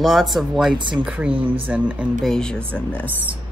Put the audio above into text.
Lots of whites and creams and beiges in this.